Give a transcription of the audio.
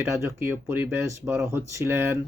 রাজকীয় পরিবেশ বড় হচ্ছিলেন।